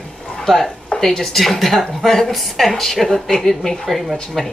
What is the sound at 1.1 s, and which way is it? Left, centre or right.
Speech, centre.